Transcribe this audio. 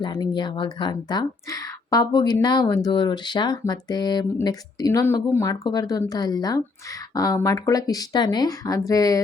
Planning ಯಾವಾಗ ಅಂತ. ಪಾಪುಗಿನ್ನೂ 1.5 ವರ್ಷ. ಮತ್ತು ನೆಕ್ಸ್ಟ್ ಇನ್ನೊಂದು ಮಗು ಮಾಡ್ಕೋಬಾರ್ದು ಅಂತ ಅಲ್ಲ, ಮಾಡ್ಕೊಳ್ಳೋಕೆ ಇಷ್ಟನೇ, ಆದರೆ.